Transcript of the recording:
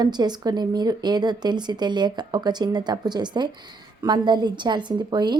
చేసుకునే మీరు ఏదో తెలిసి తెలియక ఒక చిన్న తప్పు చేస్తే మందలించాల్సింది పోయి.